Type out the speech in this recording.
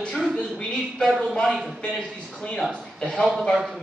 The truth is, we need federal money to finish these cleanups. The health of our community.